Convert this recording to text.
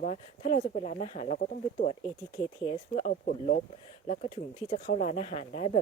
ว่าถ้าเราจะไปร้านอาหารเราก็ต้องไปตรวจ ATK test เพื่อเอาผลลบ แล้วก็ถึงที่จะเข้าร้านอาหารได้แบบ